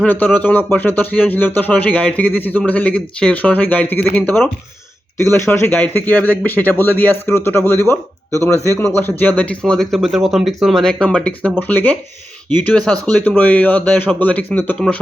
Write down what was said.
উত্তর, রচনামূলক প্রশ্নের উত্তর, সৃজনশীলের উত্তর সরাসরি গাইড থেকে দিচ্ছি। তোমরা চাইলে সে সরাসরি গাইড থেকে দেখে নিতে পারো। তো এগুলো সরাসরি গাইড থেকে কীভাবে দেখবে সেটা বলে দিয়ে আজকের উত্তরটা বলে দিব। তো তোমরা যে কোনো ক্লাসে যে অধ্যায় টিক্স দেখতে পাবে, প্রথম টিক্স মানে 1 নাম্বার টিক্স প্রশ্ন লিখে ইউটিউবে সার্চ করলে তোমরা ওই অধ্যায়ের সবগুলো টিক্স উত্তর তোমরা।